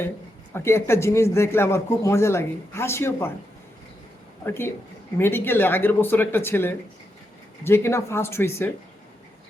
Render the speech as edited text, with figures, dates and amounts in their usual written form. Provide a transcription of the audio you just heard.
আর কি একটা জিনিস দেখলে আমার খুব মজা লাগে, হাসিও পায় আর কি। মেডিকেলে আগের বছর একটা ছেলে যে কিনা ফার্স্ট হয়েছে।